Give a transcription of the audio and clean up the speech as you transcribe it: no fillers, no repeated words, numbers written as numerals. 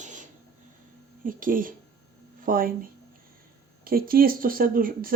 Який файний. Яке тісто все дуже.